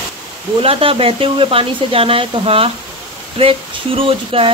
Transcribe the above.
बोला था बहते हुए पानी से जाना है, तो हाँ ट्रैक शुरू हो चुका है।